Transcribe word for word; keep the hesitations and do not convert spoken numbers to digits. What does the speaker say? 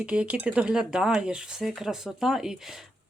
Які ти доглядаєш, все красота. І